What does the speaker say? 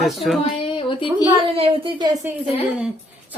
এসছো? অতিথি। খুব ভালো মেয়ে, অতিথি এসে গেছে।